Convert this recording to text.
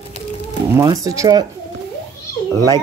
Monster truck. Like.